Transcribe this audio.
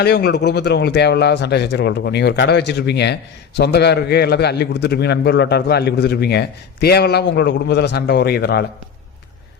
உங்களோட குடும்பத்தில் உங்களுக்கு தேவையில்லாத சண்டை சச்சரவுகள் இருக்கும். நீங்கள் ஒரு கடை வச்சுட்டு இருப்பீங்க, சொந்தக்காரருக்கு எல்லாத்துக்கும் அள்ளி கொடுத்துட்ருப்பீங்க, நண்பர்கள் வட்டாரத்தில் அள்ளி கொடுத்துருப்பீங்க. தேவையில்லாமல் உங்களோட குடும்பத்தில் சண்டை வரும் இதனால்.